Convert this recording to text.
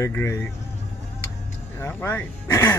Great. All right.